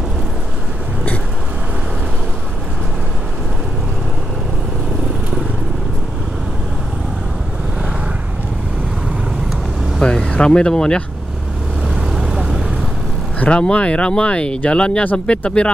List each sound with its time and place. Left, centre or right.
10.0 s vehicle: left
10.3 s speech: left
12.1 s vehicle: centre
13.5 s speech: left